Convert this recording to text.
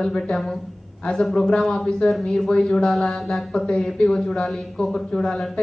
పెట్టాము. As a programme officer మీరు పోయి చూడాలా, లేకపోతే ఏపీఓ చూడాలి, ఇంకొకరు చూడాలంటే.